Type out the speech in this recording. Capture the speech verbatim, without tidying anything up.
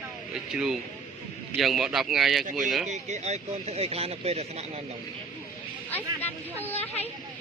ជ្រូកយ៉ាងមកដប់ថ្ងៃហើយក្មួយណា គេគេឲ្យកូនធ្វើអីខ្លះនៅពេលដែលស្នាក់នៅនោះ? ឲ្យស្ដាប់ធម៌ហើយ។